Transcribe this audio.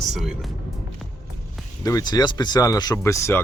Все вийде. Дивіться, я спеціально, щоб без всякого.